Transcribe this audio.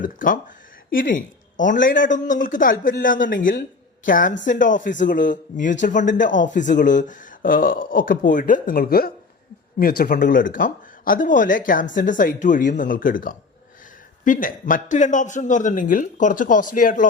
എടുക്കാം. ഇനി ഓൺലൈനായിട്ടൊന്നും നിങ്ങൾക്ക് താല്പര്യമില്ല എന്നുണ്ടെങ്കിൽ ക്യാമ്പ്സിന്റെ ഓഫീസുകൾ, മ്യൂച്വൽ ഫണ്ടിന്റെ ഓഫീസുകൾ ഒക്കെ പോയിട്ട് നിങ്ങൾക്ക് മ്യൂച്വൽ ഫണ്ടുകൾ എടുക്കാം. അതുപോലെ ക്യാമ്പ്സിന്റെ സൈറ്റ് വഴിയും നിങ്ങൾക്ക് എടുക്കാം. പിന്നെ മറ്റ് രണ്ട് ഓപ്ഷൻ എന്ന് പറഞ്ഞിട്ടുണ്ടെങ്കിൽ കുറച്ച് കോസ്റ്റ്ലി ആയിട്ടുള്ള